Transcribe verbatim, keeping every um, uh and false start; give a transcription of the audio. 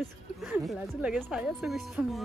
লাজু লাগে, চাই আছে পিছফালে।